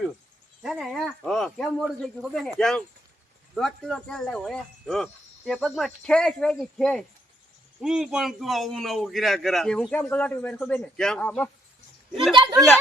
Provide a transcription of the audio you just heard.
છે ને હે? હા. કેમ મોડું થઈ ગયું ખબર છે? કેમ? 1.5 કિલો તેલ લાવ્યો હે. હા. તે પગમાં ઠેસ વાગી, ઠેસ. હું પણ તું આવું નવું કર્યા કરા. તે હું કેમ કલાટી મારે ખબર છે? કેમ? હા, મસ્ત. એટલે.